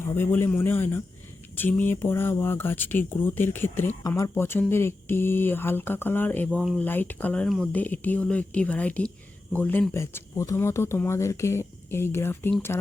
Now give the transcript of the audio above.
হবে বলে মনে হয় না। ঝিমিয়ে পড়া বা গাছটির গ্রোথের ক্ষেত্রে আমার পছন্দের একটি হালকা কালার এবং লাইট কালারের মধ্যে এটি হলো একটি ভ্যারাইটি গোল্ডেন প্যাচ। প্রথমত তোমাদেরকে এই গ্রাফটিং চারা।